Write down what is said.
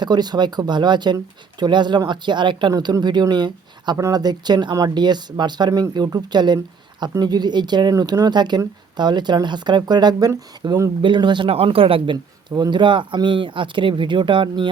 আশা করি সবাই খুব ভালো আছেন। চলে আসলাম আজকে আর একটা নতুন ভিডিও নিয়ে। আপনারা দেখছেন আমার DS birds farming YouTube channel. আপনি যদি এই চ্যানেলে নতুন হয়ে থাকেন তাহলে চ্যানেলটা সাবস্ক্রাইব করে রাখবেন এবং বেল নোটিফিকেশানটা অন করে রাখবেন। তো বন্ধুরা, আমি আজকের এই ভিডিওটা নিয়ে।